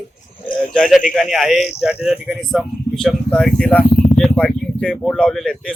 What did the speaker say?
ज्या ज्या ठिकाणी आहे, ज्या ज्या ठिकाणी सम विषम तारखेला जे पार्किंगचे बोर्ड लावलेले आहेत ते.